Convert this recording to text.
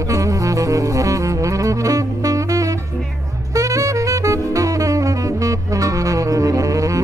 (no speech)